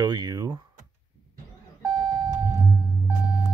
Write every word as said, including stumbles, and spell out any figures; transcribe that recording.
Show you.